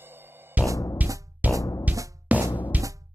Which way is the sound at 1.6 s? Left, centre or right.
Left.